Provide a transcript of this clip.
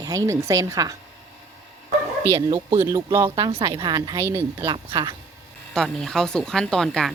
ให้1เส้นค่ะ เปลี่ยนลูกปืนลูกลอกตั้งสายพานให้1ตลับค่ะ ตอนนี้เข้าสู่ขั้นตอนการ